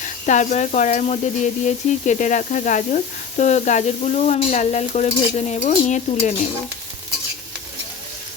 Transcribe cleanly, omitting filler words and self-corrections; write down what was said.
তারপরে কড়ার মধ্যে দিয়ে দিয়েছি কেটে রাখা গাজর। তো গাজরগুলোও আমি লাল লাল করে ভেজে নেব, নিয়ে তুলে নেব।